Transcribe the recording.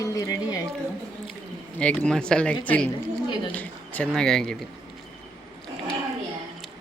ಇಲ್ಲಿ ರೆಡಿ ಆಯಿತು. ಎಗ್ ಮಸಾಲೆ ಚಿಲ್ಲಿ ಚೆನ್ನಾಗಾಗಿದೆ.